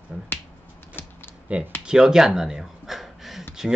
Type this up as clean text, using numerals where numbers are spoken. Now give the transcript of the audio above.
네, 기억이 안 나네요.